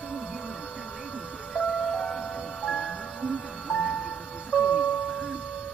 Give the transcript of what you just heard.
Estamos yendo demasiado lejos. Nunca me han bautizado mis papás.